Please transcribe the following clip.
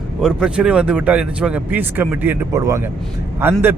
ஒரு பிரச்சனை வந்து விட்டால் என்ன செய்வாங்க? பீஸ் கமிட்டி என்று போடுவாங்க. அந்த